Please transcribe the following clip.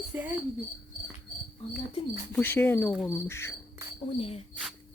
Sevmiyor. Anladın mı? Bu şeye ne olmuş? O ne?